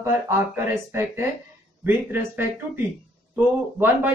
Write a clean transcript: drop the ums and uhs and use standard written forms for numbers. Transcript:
पर आपका रेस्पेक्ट है with respect to T. तो 1 बाई